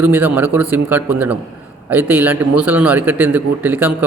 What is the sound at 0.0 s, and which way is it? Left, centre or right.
A man's voice, centre.